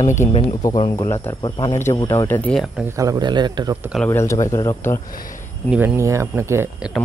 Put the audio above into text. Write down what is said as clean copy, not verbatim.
কিনবেন উপকরণগুলো। তারপর পানের যে বুটা ওইটা দিয়ে আপনাকে কালো বিড়ালের একটা রক্ত, কালো বিড়াল জবাই করে রক্ত নেবেন, নিয়ে আপনাকে একটা।